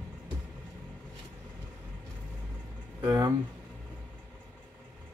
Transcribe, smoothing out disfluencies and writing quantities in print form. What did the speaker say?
М.